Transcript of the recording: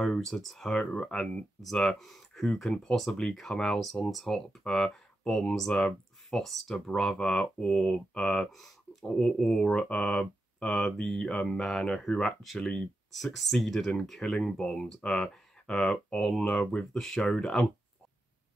Toe to toe, and who can possibly come out on top? Bomb's foster brother or the man who actually succeeded in killing Bombs. On with the showdown.